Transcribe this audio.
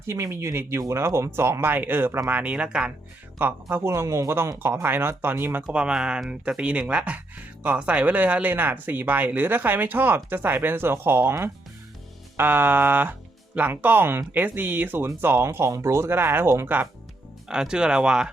ที่ไม่มี unit อยู่นะครับผม2ใบเออประมาณนี้แล้วกัน ก็ถ้าพูดงงๆก็ต้องขออภัยเนาะตอนนี้มันก็ประมาณจะตี 1แล้ว ก็ใส่ไว้เลยครับเลนาร์ด4ใบ หรือถ้าใครไม่ชอบจะใส่เป็นส่วนของ หลังกล้อง SD 02ของ Bruce ก็ได้นะผมกับ ชื่ออะไรวะ